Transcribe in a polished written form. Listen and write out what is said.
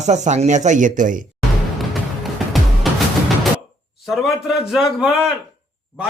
असा सांगण्याचा येतोय. सर्वत्र जगभर.